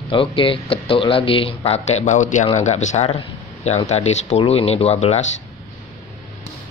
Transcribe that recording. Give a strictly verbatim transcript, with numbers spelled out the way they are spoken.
Oke, ketuk lagi pakai baut yang agak besar. Yang tadi sepuluh, ini dua belas.